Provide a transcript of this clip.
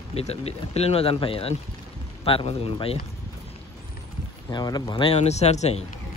भित्र प्लेनमा जानु पाइएन नि, पार्कमा चाहिँ घुम्नु पाइयो। यहाँबाट भनाइअनुसार चाहिँ।